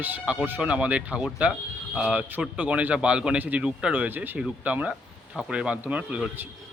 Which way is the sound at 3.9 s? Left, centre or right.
Right.